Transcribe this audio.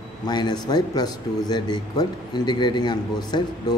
Minus y plus 2z equal, integrating on both sides, dou.